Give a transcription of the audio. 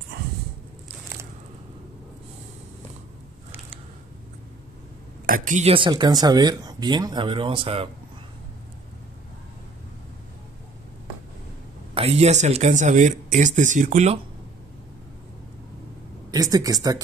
Aquí ya se alcanza a ver bien. A ver, vamos a... Ahí ya se alcanza a ver este círculo. Este que está aquí.